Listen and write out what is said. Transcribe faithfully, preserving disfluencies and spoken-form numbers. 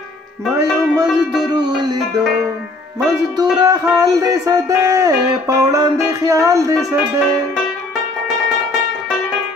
ما یو مزدور ولیدو، مزدوره حال دې څه دی، په وړاندې خیال دې څه دی.